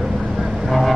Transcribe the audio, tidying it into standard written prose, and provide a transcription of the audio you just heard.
(no speech)